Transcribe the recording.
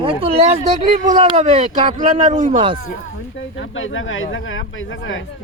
তো লেজ দেখলেই বোঝা যাবে কাতলা না রুই মাছ।